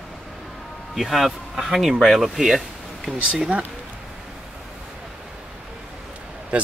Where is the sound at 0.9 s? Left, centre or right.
Centre.